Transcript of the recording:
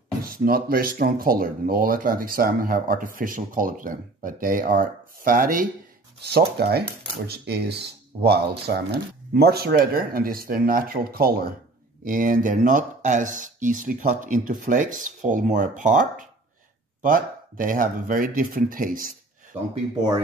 It's not very strong colored, and all Atlantic salmon have artificial color to them, but they are fatty. Sockeye, which is wild salmon, much redder, and it's their natural color. And they're not as easily cut into flakes, fall more apart, but they have a very different taste. Don't be boring.